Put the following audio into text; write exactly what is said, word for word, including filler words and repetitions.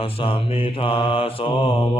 สมิทาโส